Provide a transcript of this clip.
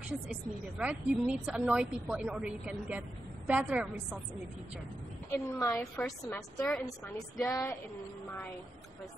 Is needed, right? You need to annoy people in order you can get better results in the future. In my first semester in Smanisda, in my